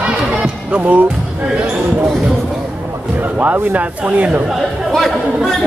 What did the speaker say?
Good move. Why are we not 20 in them?